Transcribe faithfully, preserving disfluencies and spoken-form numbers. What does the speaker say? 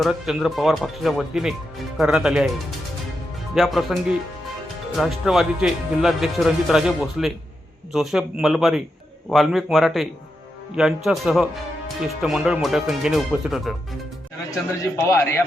शरदचंद्र पवार पक्षाच्या वतीने करण्यात आले आहे. या प्रसंगी राष्ट्रवादीचे जिल्हाध्यक्ष रणजितराजे भोसले, जोसेफ मलबारी, वाल्मिक मराठे यांच्यासह शिष्टमंडळ मोठ्या संख्येने उपस्थित होते. शरदचंद्रजी पवार या.